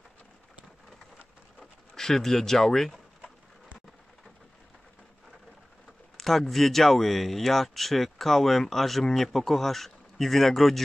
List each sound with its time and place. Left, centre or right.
1.6 s speech: centre
6.1 s speech: centre